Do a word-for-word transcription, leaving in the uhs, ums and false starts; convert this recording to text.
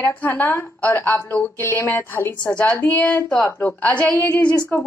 मेरा खाना और आप लोगों के लिए मैंने थाली सजा दी है, तो आप लोग आ जाइए जी जिसको।